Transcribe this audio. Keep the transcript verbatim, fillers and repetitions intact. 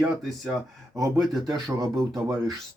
Боятися робити те, що робив товариш.